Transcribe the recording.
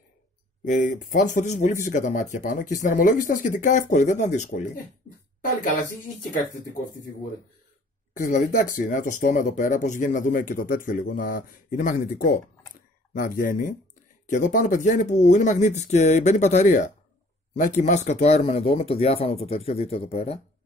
Πάντως φωτίζουν πολύ φυσικά τα μάτια πάνω και η συναρμολόγηση ήταν σχετικά εύκολη, δεν ήταν δύσκολη. Πάλι καλά, είχε και κάτι θετικό αυτή η φιγούρα. Ξέρεις, δηλαδή εντάξει, να το στόμα εδώ πέρα, πώς βγαίνει, να δούμε και το τέτοιο λίγο, να είναι μαγνητικό να βγαίνει. Και εδώ πάνω, παιδιά, είναι που είναι μαγνήτης και μπαίνει μπαταρία. Να και η μάσκα του Iron Man εδώ με το διάφανο το τέτοιο, δείτε εδώ πέρα.